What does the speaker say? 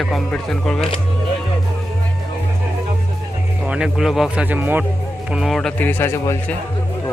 Competition করবে। তো অনেকগুলো বক্স আছে, মোট 15টা 30 আছে বলছে। তো।